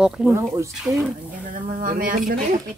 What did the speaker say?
Walang oyster. Andiyan na naman mamaya si Tita.